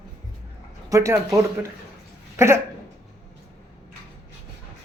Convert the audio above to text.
పెట్టాడు ఫోటో పెట్ట పెట్ట.